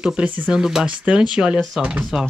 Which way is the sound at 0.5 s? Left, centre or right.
Centre.